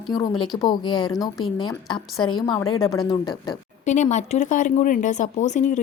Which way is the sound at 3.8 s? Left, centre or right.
Left.